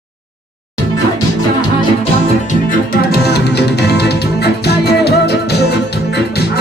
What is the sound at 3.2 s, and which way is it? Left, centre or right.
Music, left.